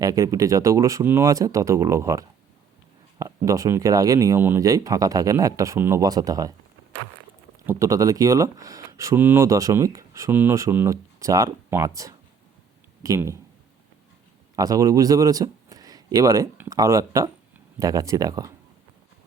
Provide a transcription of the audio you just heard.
একের পিঠে যতগুলো শূন্য আছে ততগুলো ঘর। দশমিকের আগে নিয়ম অনুযায়ী ফাঁকা থাকে না, একটা শূন্য বসাতে হয়। উত্তরটা তাহলে কী হলো? 0.0045 কিমি। আশা করি বুঝতে পেরেছ। এবারে আরও একটা দেখাচ্ছি, দেখো।